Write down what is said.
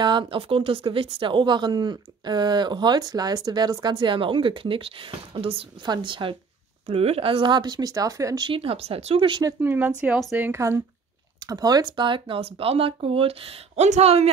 Aufgrund des Gewichts der oberen Holzleiste wäre das Ganze ja immer umgeknickt und das fand ich halt blöd. Also habe ich mich dafür entschieden, habe es halt zugeschnitten, wie man es hier auch sehen kann, habe Holzbalken aus dem Baumarkt geholt und habe mir